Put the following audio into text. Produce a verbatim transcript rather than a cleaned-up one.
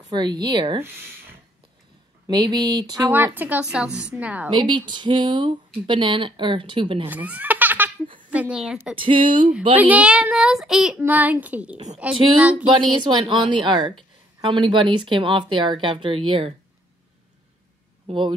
For a year, maybe two. I want to go sell snow. Maybe two banana or two bananas. Bananas. Two bunnies. Bananas eat monkeys. And monkeys Two bunnies eat went on the ark. How many bunnies came off the ark after a year? What would